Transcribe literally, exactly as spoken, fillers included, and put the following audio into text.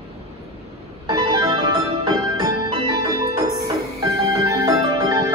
(no speech)